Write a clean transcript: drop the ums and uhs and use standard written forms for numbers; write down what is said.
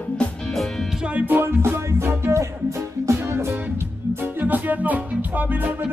Dry bones rise again. You don't get no Babylon.